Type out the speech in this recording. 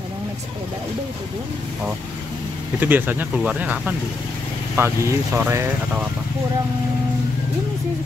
Kadang naik sepeda, udah itu doang. Oh, itu biasanya keluarnya kapan, Bu? Pagi, sore, atau apa? Kurang ini sih.